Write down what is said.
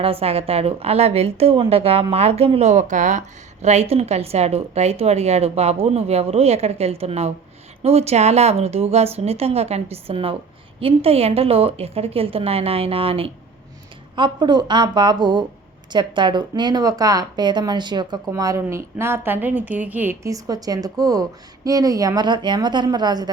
నడవసాగుతాడు. అలా వెళ్తూ ఉండగా మార్గంలో ఒక రైతును కలిశాడు. రైతు అడిగాడు, బాబు నువ్వెవరు, ఎక్కడికి వెళ్తున్నావు? నువ్వు చాలా మృదువుగా సున్నితంగా కనిపిస్తున్నావు, ఇంత ఎండలో ఎక్కడికి వెళ్తున్నావు నాయనా అని. అప్పుడు ఆ బాబు చెప్తాడు, నేను ఒక పేద మనిషి యొక్క కుమారుణ్ణి. నా తండ్రిని తిరిగి తీసుకొచ్చేందుకు నేను యమధర్మరాజు.